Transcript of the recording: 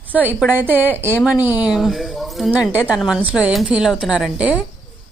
so ఇప్పుడైతే ఏమని ఉందంటే, తన మనసులో ఏం ఫీల్ అవుతున్నారంటే,